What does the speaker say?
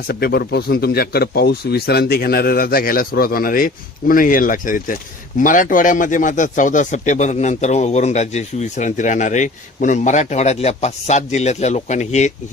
सप्टेंबरपासून तुमच्याकडे पाऊस विश्रांती घेणार आहे, रजा घ्यायला सुरुवात होणार आहे, म्हणून हे लक्षात येते. मराठवाड्यामध्ये मात्र 14 सप्टेंबर नंतर वरून राज्याची विश्रांती राहणार आहे, म्हणून मराठवाड्यातल्या 5-7 जिल्ह्यातल्या लोकांनी हे.